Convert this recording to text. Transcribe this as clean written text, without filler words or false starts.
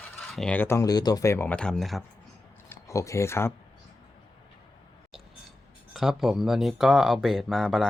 ยังไงก็ต้องรื้อตัวเฟรมออกมาทำนะครับ โอเคครับ ครับผมตอนนี้ก็เอาเบสมา balance